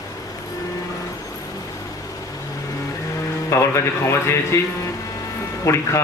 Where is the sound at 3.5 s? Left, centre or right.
Left.